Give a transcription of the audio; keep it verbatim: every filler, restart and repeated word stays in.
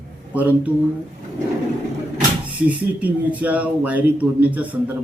परंतु C C T व्हीच्या वायरी तोडण्याच्या संदर्भात.